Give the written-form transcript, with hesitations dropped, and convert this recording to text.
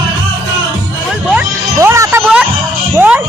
बोल बोल बोल, आता बोल बोल.